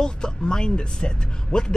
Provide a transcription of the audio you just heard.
Growth mindset. What